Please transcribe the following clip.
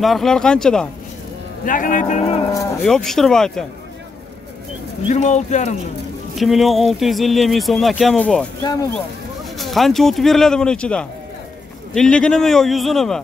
Narxlar qanchadan? Yaqin aytaymi? Yopishtirib ayting. 26,5dan. 2 million 650 ming so'mdan kami bor. Kami bor. Qancha o'tib beriladi buni ichidan? 50inimi yo 100inimi?